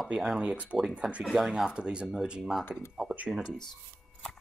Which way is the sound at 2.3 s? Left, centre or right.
Centre.